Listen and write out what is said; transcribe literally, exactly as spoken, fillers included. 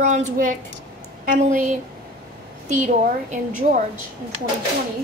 Brunswick, Emily, Theodore, and George in twenty twenty.